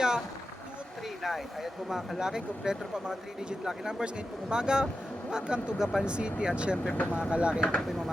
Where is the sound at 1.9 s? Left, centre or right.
Centre.